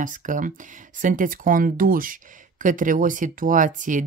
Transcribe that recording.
Sunteți conduși către o situație.